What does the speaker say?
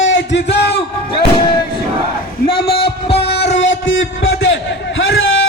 जिजाऊ, नम पार्वती पते, हर.